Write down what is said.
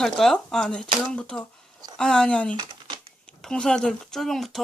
할까요? 아, 네. 대장부터. 아니. 병사들 쫄병부터.